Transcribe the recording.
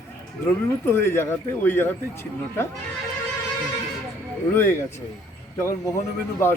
দ্রবীভূত হয়ে জায়গাতে ওই জায়গাতে চিহ্নটা রয়ে গেছে। যখন মোহনবেণু বা।